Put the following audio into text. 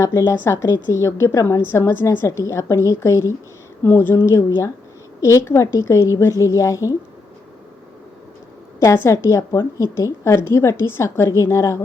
आपल्याला साखरेचे योग्य प्रमाण समजण्यासाठी आपण ही कैरी मोजून घेऊया. एक वाटी कैरी भरलेली आहे, त्यासाठी आपण इथे अर्धी वाटी साखर घेणार आहोत.